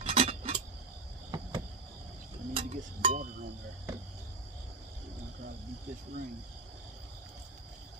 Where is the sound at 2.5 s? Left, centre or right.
Right.